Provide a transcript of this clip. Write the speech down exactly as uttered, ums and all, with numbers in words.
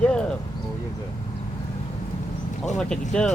Je. Oh, ya ke? Orang macam kita.